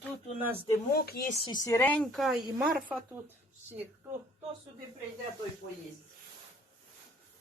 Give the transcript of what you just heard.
Тут у нас димок є, і сіренька, і Марфа тут. Всі. Хто сюди прийде, той поїсть.